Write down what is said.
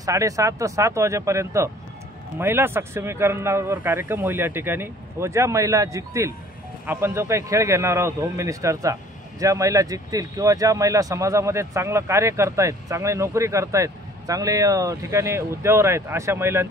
7:30 ते 7 वाजेपर्यंत महिला सक्षमीकरणावर कार्यक्रम होईल या ठिकाणी व ज्या महिला जिंकतील, आपण जो काही खेळ घेणार आहोत होम मिनिस्टरचा, ज्या महिला जिंकतील किंवा ज्या महिला समाजामध्ये चांगलं कार्य करतायत, चांगले नोकरी करतायत, चांगले ठिकाणी हुद्द्यावर आहेत, अशा महिलांचे.